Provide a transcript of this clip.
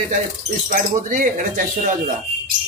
এটা স্প্রাইট বদ্রি, এটা 400 টাকা জোড়া।